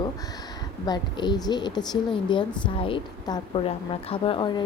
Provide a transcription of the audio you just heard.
But এই যে এটা ছিল ইন্ডিয়ান সাইড। তারপরে আমরা খাবার অর্ডার।